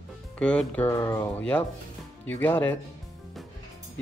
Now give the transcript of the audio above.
Good girl. Yep, you got it.